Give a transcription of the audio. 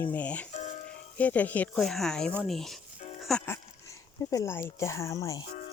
แหม เฮ็ดให้เห็ดข่อยหายบ่นี่ ไม่เป็นไรจะหาใหม่